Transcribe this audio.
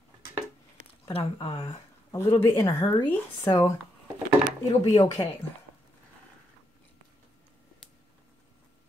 But I'm a little bit in a hurry, so it'll be okay.